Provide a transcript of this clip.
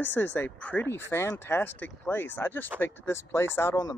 This is a pretty fantastic place. I just picked this place out on the